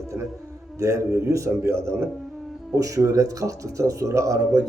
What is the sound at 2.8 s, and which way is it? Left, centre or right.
Speech, right.